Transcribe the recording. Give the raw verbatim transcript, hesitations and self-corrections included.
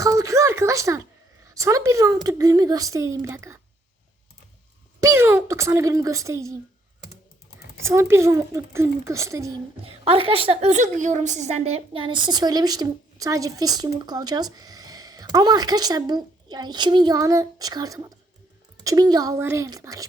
Kalkıyor arkadaşlar. Sana bir roundluk günümü göstereyim bir dakika. Bir roundluk sana günümü göstereyim. Sana bir roundluk günümü göstereyim. Arkadaşlar, özür diliyorum sizden de. Yani size söylemiştim. Sadece fist yumruk alacağız. Ama arkadaşlar, bu yani içimin yağını çıkartamadım. İçimin yağları eridi bak.